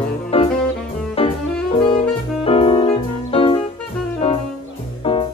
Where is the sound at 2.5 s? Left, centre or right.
Left.